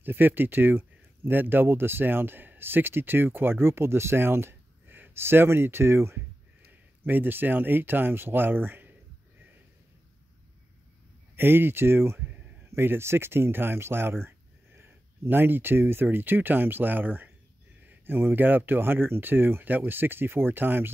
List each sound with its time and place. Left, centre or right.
0.0 s speech: right
11.3 s speech: right